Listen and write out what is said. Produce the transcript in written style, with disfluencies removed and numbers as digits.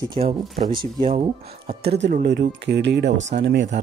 പ്രവേശിക്കാവൂ. അത്തരത്തിലുള്ളൊരു കേളിയുടെ അവസാനമേ യഥാർത്ഥ.